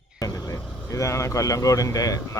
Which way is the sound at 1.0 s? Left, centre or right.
Left.